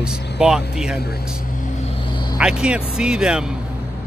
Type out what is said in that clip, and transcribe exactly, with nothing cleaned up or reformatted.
Bought the Hendricks. I can't see them.